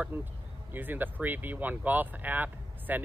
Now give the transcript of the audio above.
Using the free V1 Golf app, sending.